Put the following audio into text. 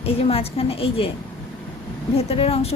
এই যে মাঝখানে, এই যে ভেতরের অংশ।